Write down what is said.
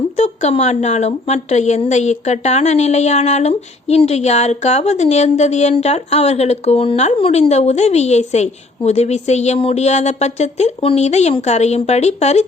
துக்கமானாலும் மற்ற எந்த இக்கட்டான நிலையானாலும் இன்று யாருக்காவது நேர்ந்தது என்றால் அவர்களுக்கு உன்னால் முடிந்த உதவியை செய். உதவி செய்ய முடியாத பட்சத்தில் உன் இதயம் கரையும்படி.